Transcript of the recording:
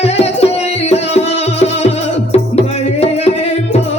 యేసయ్యా, బలి.